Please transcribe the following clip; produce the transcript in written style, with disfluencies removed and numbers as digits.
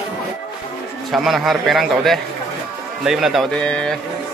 Cha·man·aha ripengrang da·ode. Naibana da·ode.